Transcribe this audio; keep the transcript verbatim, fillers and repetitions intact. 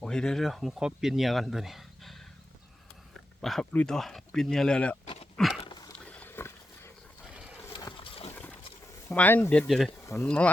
โอเคเดี๋ยวเดี๋ยวผมขอเปลี่ยนเหยื่อกันตัวนี้ ไปครับลุยต่อเปลี่ยนเหยื่อแล้วแล้ว ไม้มันเด็ดอยู่เลยมันมา